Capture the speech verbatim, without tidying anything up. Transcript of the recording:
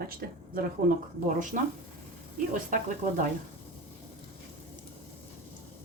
Бачите, за рахунок борошна. І ось так викладаю.